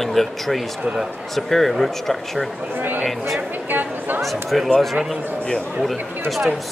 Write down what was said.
The trees with a superior root structure and some fertiliser in them, water crystals.